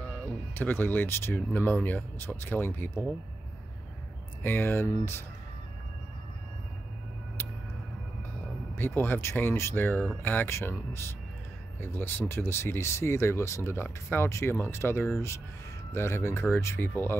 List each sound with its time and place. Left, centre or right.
0.1 s speech: left
4.4 s speech: left
8.7 s speech: left